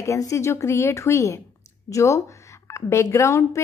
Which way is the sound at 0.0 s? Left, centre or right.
Left.